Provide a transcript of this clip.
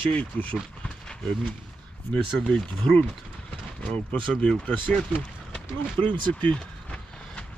Ячейку, щоб не садити в ґрунт. Посадив касету. Ну, в принципі,